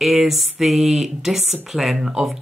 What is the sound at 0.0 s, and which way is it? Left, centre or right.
Speech, centre.